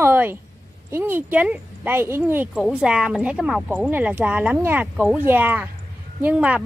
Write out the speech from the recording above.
10, Yến Nhi 9. Đây Yến Nhi củ già, mình thấy cái màu củ này là già lắm nha, củ già. Nhưng mà.